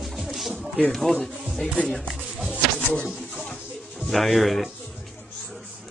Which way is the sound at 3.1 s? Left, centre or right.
Centre.